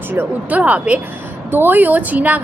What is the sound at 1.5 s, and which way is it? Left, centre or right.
Speech, right.